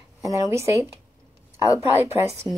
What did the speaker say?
And then it'll be saved. I would probably press